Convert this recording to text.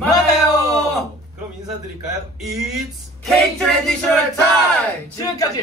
만나요. 그럼 인사드릴까요? It's K Traditional Time! 지금까지.